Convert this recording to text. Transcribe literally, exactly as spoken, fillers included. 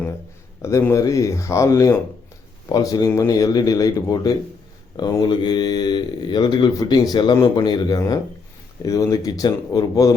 அதே மாதிரி ஹால்லேயும் fall ceiling பண்ணி எல்இடி லைட்டு போட்டு உங்களுக்கு எலக்ட்ரிக்கல் ஃபிட்டிங்ஸ் எல்லாமே பண்ணியிருக்காங்க. இது வந்து கிச்சன். ஒரு போதும்.